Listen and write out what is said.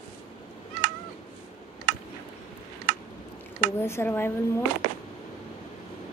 हो गया survival mode.